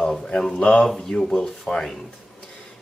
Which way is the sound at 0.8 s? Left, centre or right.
Centre.